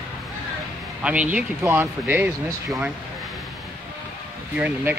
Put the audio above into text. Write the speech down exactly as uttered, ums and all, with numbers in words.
I mean, you could go on for days in this joint if you're into mixed.